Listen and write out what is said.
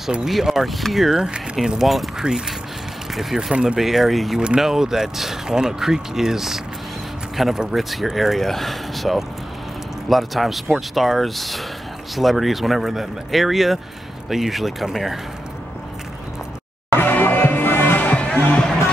So we are here in Walnut Creek. If you're from the Bay Area, you would know that Walnut Creek is kind of a ritzier area. So a lot of times sports stars, celebrities, whenever they're in the area, they usually come here.